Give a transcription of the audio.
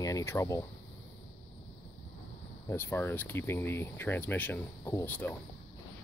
Any trouble as far as keeping the transmission cool still.